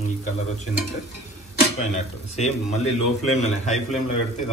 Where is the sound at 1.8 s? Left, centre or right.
Left.